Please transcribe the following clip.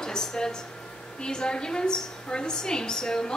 Notice that these arguments are the same. So